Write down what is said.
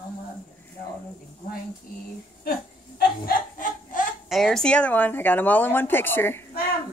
Mama, the daughter, the grandkids. There's the other one. I got them all in one picture. Family.